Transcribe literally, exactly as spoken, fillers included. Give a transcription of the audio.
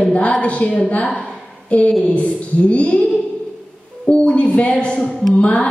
Andar, deixei andar. Eis que o universo